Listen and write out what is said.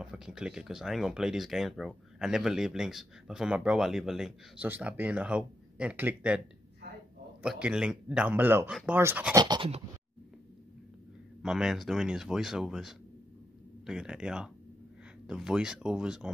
Fucking click it, because I ain't gonna play these games, bro. I never leave links, but for my bro, I leave a link. So stop being a hoe and click that fucking link down below. Bars. My man's doing his voiceovers. Look at that, y'all. The voiceovers on.